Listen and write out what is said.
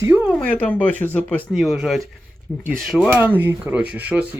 Съёмы я там бачу, запасні лежать, якісь шланги, коротше, щось.